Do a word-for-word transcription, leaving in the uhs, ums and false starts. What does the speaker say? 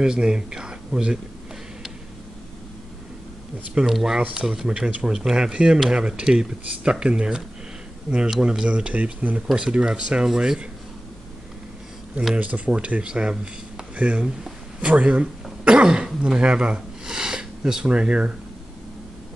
His name, God, what was it? It's been a while since I looked at my Transformers, but I have him and I have a tape. It's stuck in there. And there's one of his other tapes. And then, of course, I do have Soundwave. And there's the four tapes I have of him, for him. And then I have a, this one right here.